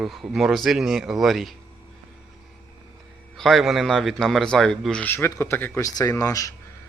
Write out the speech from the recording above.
Морозильні ларі. Хай вони навіть намерзають дуже швидко, так як ось цей наш.